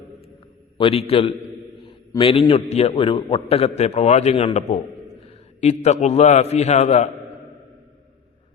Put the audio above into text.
ഒരിക്കൽ മെലിഞ്ഞൊട്ടിയ ഒരു ഒട്ടകത്തെ പ്രവാചകൻ കണ്ടപ്പോൾ ഇത്തഖുല്ലാഹ ഫീ ഹാദാ.